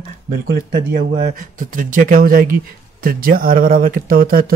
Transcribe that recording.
बिल्कुल इतना दिया हुआ है। तो त्रिज्या क्या हो जाएगी, त्रिज्या आर बराबर कितना होता है, तो